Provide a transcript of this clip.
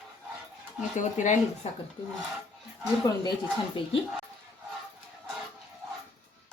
याच्यावरती राहिली साखर, विरघळून द्यायची छानपैकी.